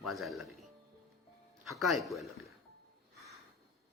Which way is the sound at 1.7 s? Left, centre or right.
Centre.